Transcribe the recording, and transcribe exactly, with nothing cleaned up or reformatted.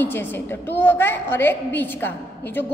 नीचे से, तो टू हो गए और एक बीच का ये जो।